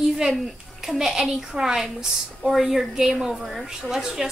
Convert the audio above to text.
even commit any crimes or you're game over. So let's just